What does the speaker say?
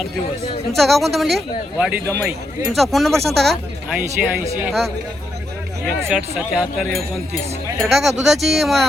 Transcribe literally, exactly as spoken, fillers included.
दिवस. तुमचं गाव कोणतं म्हणजे? वाडी दमई. तुमचा फोन नंबर सांगता का? ऐंशी ऐंशी हा. एकसष्ट सत्याहत्तर एकोणतीस. तर काका, दुधाची म-